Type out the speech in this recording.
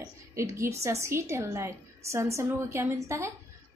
It gives us heat and light. सन से हम लोग को क्या मिलता है?